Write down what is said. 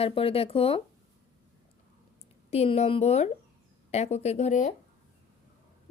তারপরে দেখো 3 নম্বর এককের ঘরে।